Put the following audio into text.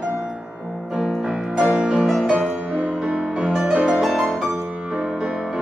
(no speech)